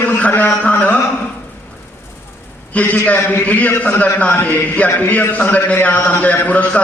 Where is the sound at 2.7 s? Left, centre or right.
Left.